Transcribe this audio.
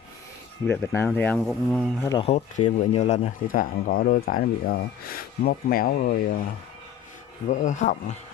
Bưu điện Việt Nam thì em cũng rất là hốt vì em gửi nhiều lần rồi, thi thoảng có đôi cái bị móc méo rồi vỡ hỏng.